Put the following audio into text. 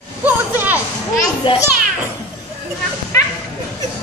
What was that? What was that?